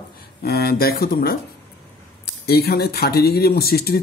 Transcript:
দেখো তোমরা এইখানে 30 ডিগ্রি এবং 60।